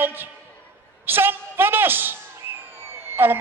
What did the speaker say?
Sam van Os. Allemaal.